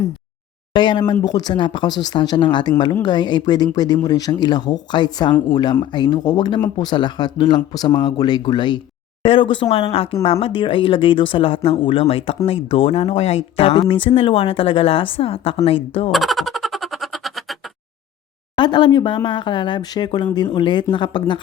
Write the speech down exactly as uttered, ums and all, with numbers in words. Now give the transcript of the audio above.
Kaya naman bukod sa napakasustansya ng ating malunggay ay pwedeng pwede mo rin siyang ilahok kahit saang ulam ay nuko, wag naman po sa lahat, dun lang po sa mga gulay-gulay. Pero gusto nga ng aking mama dear ay ilagay daw sa lahat ng ulam ay taknay do, na ano kaya ita? Kaya minsan nalawa na talaga lasa, taknay do. At alam nyo ba mga kalalab, share ko lang din ulit na kapag